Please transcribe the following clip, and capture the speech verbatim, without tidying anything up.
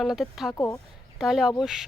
বানাতে থাকো তাহলে অবশ্যই।